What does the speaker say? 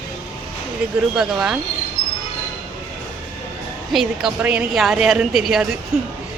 இது குரு பகவான். இதுக்கப்புறம் எனக்கு யார் யாருன்னு தெரியாது.